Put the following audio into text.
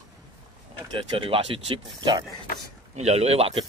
Diajari iwak siji pucet. Njaluke iwak.